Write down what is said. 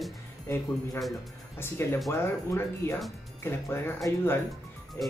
culminarlo. Así que les voy a dar una guía que les pueden ayudar.